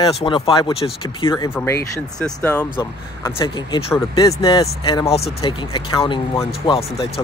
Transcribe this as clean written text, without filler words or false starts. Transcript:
IS 105, which is Computer Information Systems. I'm taking Intro to Business, and I'm also taking Accounting 112 since I took